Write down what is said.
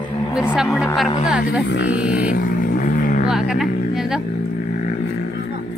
ᱵᱤᱨᱥᱟ ᱢᱩᱱᱰᱟ ᱯᱟᱨᱠ ᱫᱚ ᱟᱹᱫᱤᱵᱟᱹᱥᱤ ᱠᱚᱣᱟᱜ ᱠᱟᱱᱟ, ᱧᱮᱞ ᱫᱚ᱾